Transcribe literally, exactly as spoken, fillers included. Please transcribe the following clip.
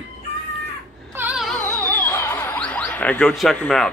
All right, go check them out.